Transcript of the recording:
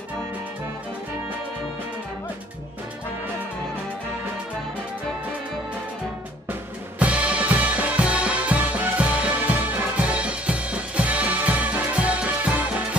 (no speech)